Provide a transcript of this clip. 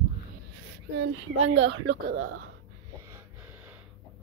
Then banger, look at that.